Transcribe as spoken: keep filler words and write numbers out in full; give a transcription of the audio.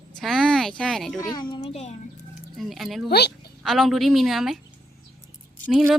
ใช่ใช่ไหนดูดิ มันยังไม่แดงนะ อันนี้อันนี้ลูกเอาลองดูดิมีเนื้อไหมนี่เริ่ม